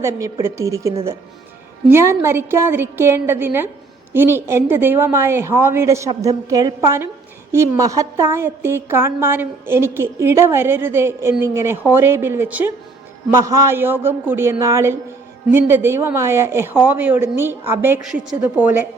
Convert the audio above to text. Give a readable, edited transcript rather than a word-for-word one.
താരതമ്യപ്പെടുത്തിയിരിക്കുന്നത്. ഞാൻ മരിക്കാതിരിക്കേണ്ടതിന് ഇനി എന്റെ ദൈവമായ യഹോവയുടെ ശബ്ദം കേൾപ്പാനും ഈ മഹത്തായ തീ കാൺമാനും എനിക്ക് ഇടവരരുതേ എന്നിങ്ങനെ ഹോരേബിൽ വെച്ച് മഹായോഗം കൂടിയ നാളിൽ നിന്റെ ദൈവമായ യഹോവയോട് നീ അപേക്ഷിച്ചതുപോലെ.